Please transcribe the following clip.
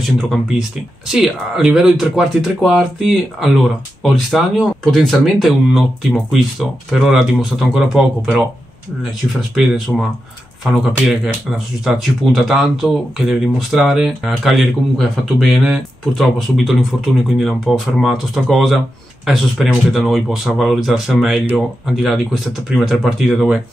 Centrocampisti. Sì, a livello di tre quarti tre quarti, allora, Oristanio potenzialmente è un ottimo acquisto, per ora ha dimostrato ancora poco, però le cifre spese insomma fanno capire che la società ci punta tanto, che deve dimostrare. A Cagliari comunque ha fatto bene, purtroppo ha subito l'infortunio, quindi l'ha un po' fermato sta cosa. Adesso speriamo che da noi possa valorizzarsi al meglio, al di là di queste prime tre partite dove